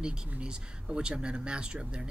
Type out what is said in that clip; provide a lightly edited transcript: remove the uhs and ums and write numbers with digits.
Communities, of which I'm not a master of their